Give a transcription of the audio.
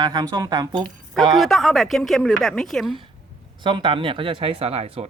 ทำส้มตำปุ๊บ ก็คือต้องเอาแบบเค็มๆหรือแบบไม่เค็ม ส้มตำเนี่ยเขาจะใช้สาหร่ายสด